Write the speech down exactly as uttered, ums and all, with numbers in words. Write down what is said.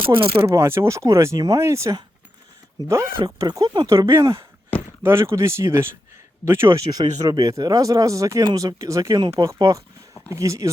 Прикольна торба. Ця шкура знімається. Да, прикольна торбина. Даже кудись їдеш, до тьощі щось зробити. Раз, раз, закинув, закинув, пах-пах, якийсь.